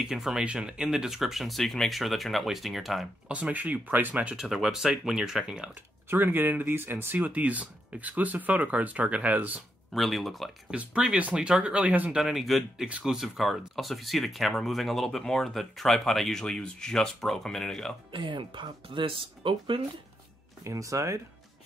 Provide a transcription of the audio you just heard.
Information in the description so you can make sure that you're not wasting your time. Also, make sure you price match it to their website when you're checking out. So we're going to get into these and see what these exclusive photocards Target has really look like. Because previously, Target really hasn't done any good exclusive cards. Also, if you see the camera moving a little bit more, the tripod I usually use just broke a minute ago. And pop this open inside.